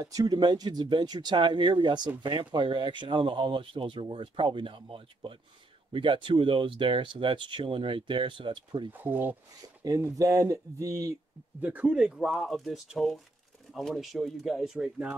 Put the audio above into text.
Two Dimensions Adventure Time here. We got some vampire action. I don't know how much those are worth. Probably not much, but we got two of those there, so that's chilling right there. So that's pretty cool. And then the coup de grace of this tote, I want to show you guys right now.